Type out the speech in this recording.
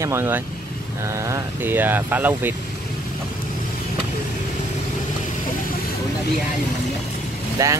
Nha mọi người. Thì phá lau vịt đang.